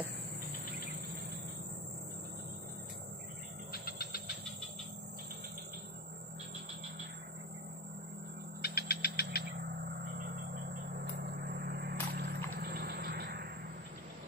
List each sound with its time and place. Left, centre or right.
3.7 s vehicle: left
8.6 s cricket: left
9.5 s a sound: right
12.5 s vehicle: right